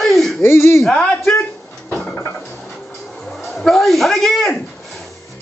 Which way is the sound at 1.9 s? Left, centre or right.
Left.